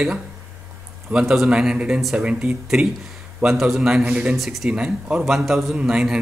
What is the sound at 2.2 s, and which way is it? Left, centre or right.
Speech, centre.